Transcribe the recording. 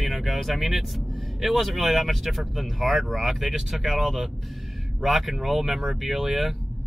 Goes, I mean, it wasn't really that much different than Hard Rock. They just took out all the rock and roll memorabilia.